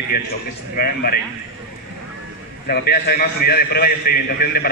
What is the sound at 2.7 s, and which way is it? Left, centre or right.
A man's voice, left.